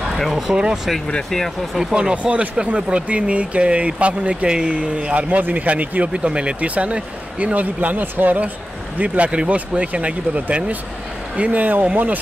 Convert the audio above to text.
Ο χώρος, έχει βρεθεί αυτός ο χώρος; Λοιπόν, Ο χώρος που έχουμε προτείνει και υπάρχουν και οι αρμόδιοι μηχανικοί οι οποίοι το μελετήσανε, είναι ο διπλανός χώρος, δίπλα ακριβώς που έχει ένα γήπεδο τένις. Είναι ο μόνος